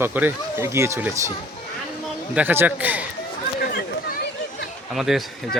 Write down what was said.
করে এগিয়ে চলেছি। দেখা যাক আমাদের।